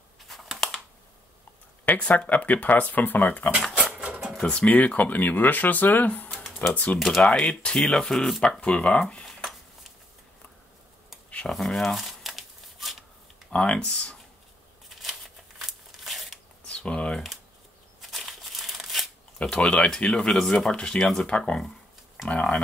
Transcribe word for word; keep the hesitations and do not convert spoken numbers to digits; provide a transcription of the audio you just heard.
Exakt abgepasst fünfhundert Gramm. Das Mehl kommt in die Rührschüssel. Dazu drei Teelöffel Backpulver. Schaffen wir. Eins, zwei. Ja toll, drei Teelöffel, das ist ja praktisch die ganze Packung. Naja, einer.